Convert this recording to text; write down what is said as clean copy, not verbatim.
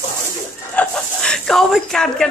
เขาไปกัดกัน